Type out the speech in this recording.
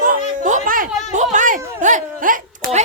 ปุ๊ไป ปุ๊ไป เฮ้ย เฮ้ย เฮ้ย